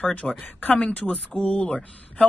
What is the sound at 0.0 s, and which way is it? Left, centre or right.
Speech, left.